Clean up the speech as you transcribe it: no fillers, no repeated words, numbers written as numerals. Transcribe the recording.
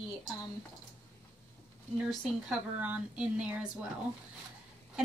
Nursing cover on in there as well. And